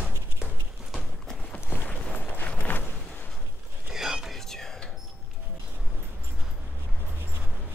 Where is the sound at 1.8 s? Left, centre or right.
Left.